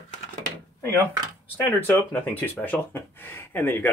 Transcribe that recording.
There you go. Standard soap, nothing too special. And then you've got